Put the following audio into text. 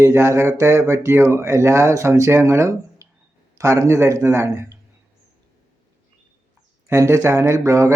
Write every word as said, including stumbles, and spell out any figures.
ജാതകത്തെ പറ്റിയും എല്ലാ സംശയങ്ങളും പറഞ്ഞു തരുന്നതാണ്. എന്റെ ചാനൽ ബ്ലോഗർ.